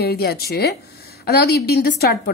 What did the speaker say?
எழுதியாச்சு. அதாவது இப்படி இருந்து ஸ்டார்ட்.